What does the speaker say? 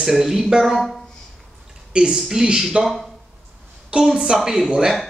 Essere libero, esplicito, consapevole.